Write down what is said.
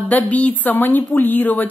Добиться, манипулировать.